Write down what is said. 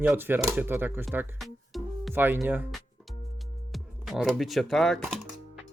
Nie otwieracie to jakoś tak fajnie. O, robicie tak.